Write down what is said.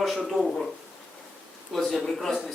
Ваша довго. У вас є прекрасний.